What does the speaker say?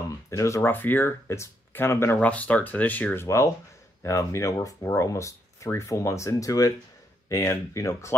And it was a rough year. It's kind of been a rough start to this year as well. You know, we're almost 3 full months into it. And, you know,